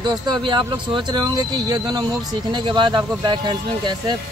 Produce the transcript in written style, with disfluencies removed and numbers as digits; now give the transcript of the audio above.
दोस्तों अभी आप लोग सोच रहे होंगे कि ये दोनों मूव सीखने के बाद आपको back hand swing कैसे